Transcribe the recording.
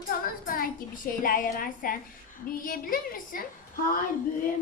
Yumurtalı ıspanak gibi şeyler yemezsen büyüyebilir misin? Hayır, büyüyemem.